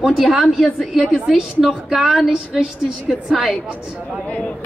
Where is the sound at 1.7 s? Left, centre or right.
Centre.